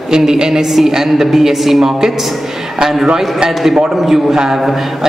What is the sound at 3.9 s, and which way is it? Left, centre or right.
Speech, centre.